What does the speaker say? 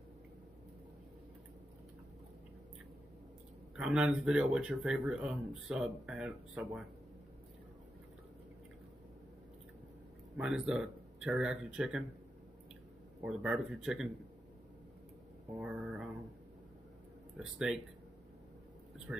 Comment on this video what's your favorite sub at Subway. Mine is the teriyaki chicken, or the barbecue chicken, or the steak. It's pretty